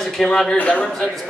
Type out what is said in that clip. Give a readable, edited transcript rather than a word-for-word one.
That came around here, does that represent this?